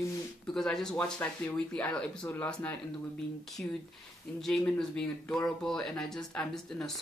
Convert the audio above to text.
Because I just watched like their Weekly Idol episode last night and they were being cute and Jaemin was being adorable, and I'm just in a